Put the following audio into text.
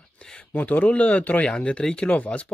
Motorul Troian de 3 kW.